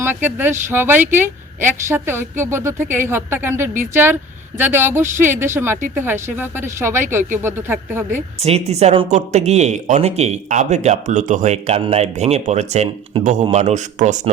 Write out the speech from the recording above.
আমাদের সবাইকে একসাথে ঐক্যবদ্ধ থেকে এই হত্যাকাণ্ডের বিচার যাতে অবশ্যই এই দেশে মাটিতে হয় সে ব্যাপারে সবাইকে ঐক্যবদ্ধ থাকতে হবে। স্মৃতিচারণ করতে গিয়ে অনেকেই আবেগ আপ্লুত হয়ে কান্নায় ভেঙে পড়েছেন। বহু মানুষ প্রশ্ন